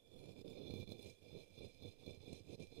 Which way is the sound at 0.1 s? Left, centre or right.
Right.